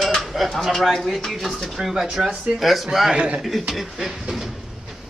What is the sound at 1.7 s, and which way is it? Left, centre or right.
Speech, centre.